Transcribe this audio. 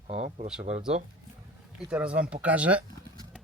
O, proszę bardzo. I teraz Wam pokażę.